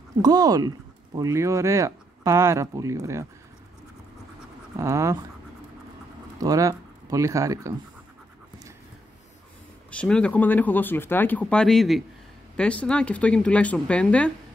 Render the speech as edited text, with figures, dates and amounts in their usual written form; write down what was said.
Γκολ! Πολύ ωραία. Πάρα πολύ ωραία. Αχ, τώρα πολύ χάρηκα. Σημαίνει ότι ακόμα δεν έχω δώσει λεφτά και έχω πάρει ήδη 4 και αυτό έγινε τουλάχιστον 5.